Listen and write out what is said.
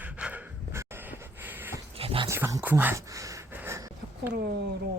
계단이 많구만. 파쿠르로.